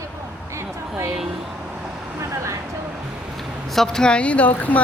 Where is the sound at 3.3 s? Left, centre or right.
Centre; by 4.8 s left.